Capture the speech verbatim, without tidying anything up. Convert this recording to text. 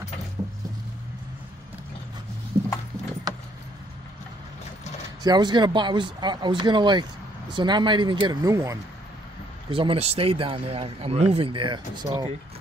See, I was gonna buy, I was, I was gonna like, so now I might even get a new one because I'm gonna stay down there. I'm Right. moving there, so. Okay.